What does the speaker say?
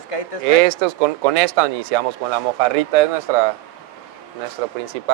Con esta iniciamos, con la mojarrita, es nuestra principal.